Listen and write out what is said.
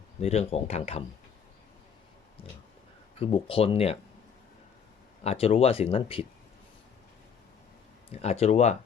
ในเรื่องของทางธรรม คือบุคคลเนี่ย อาจจะรู้ว่าสิ่งนั้นผิด อาจจะรู้ว่า